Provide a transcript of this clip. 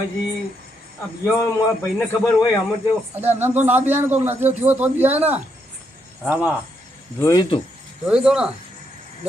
હજી આ બીજો મારા ભાઈને ખબર હોય, અમે તો. એટલે એમને તો ના બિયાય ને, કોઈક નજર થયો તો બિયાય ને. હા માં, જોયું તું. જોયું તો ને.